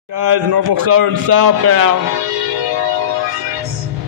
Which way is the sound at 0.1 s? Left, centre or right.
Right.